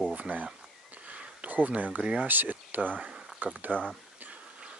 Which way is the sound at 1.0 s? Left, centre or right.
Right.